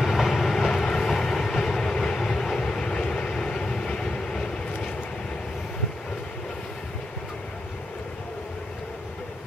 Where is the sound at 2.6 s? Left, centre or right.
Centre.